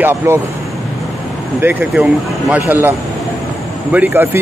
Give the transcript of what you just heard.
आप लोग देख सकते हो माशाल्लाह बड़ी काफ़ी।